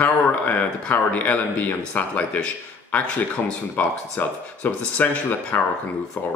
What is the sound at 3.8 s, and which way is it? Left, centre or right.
A man's voice, left.